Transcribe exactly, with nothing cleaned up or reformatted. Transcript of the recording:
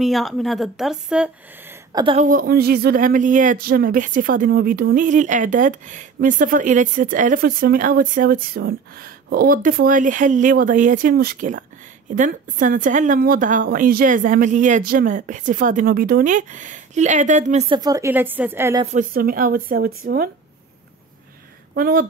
من هذا الدرس. أضع وأنجز العمليات جمع باحتفاظ وبدونه للأعداد من صفر إلى تسعة آلاف وتسعمائة وتسعة وتسعون وأوظفها لحل وضعيات المشكلة. إذن سنتعلم وضع وإنجاز عمليات جمع باحتفاظ وبدونه للأعداد من صفر إلى تسعة آلاف وتسعمائة وتسعة وتسعون ونوظف.